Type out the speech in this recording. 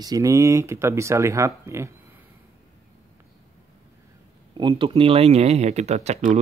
Di sini kita bisa lihat ya. Untuk nilainya ya, kita cek dulu.